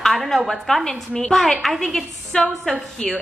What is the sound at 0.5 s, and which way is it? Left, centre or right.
A woman's voice, centre.